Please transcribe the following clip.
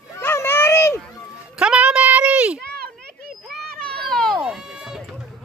Go, Maddie! Come on, Maddie! Go, Nikki, paddle!